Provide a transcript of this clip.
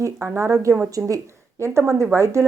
అనారోగ్యం వచ్చింది. ఎంతమంది వైద్యుల.